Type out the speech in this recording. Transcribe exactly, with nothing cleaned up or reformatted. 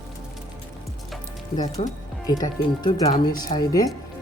দেখো, এটা কিন্তু গ্রামের সাইডে।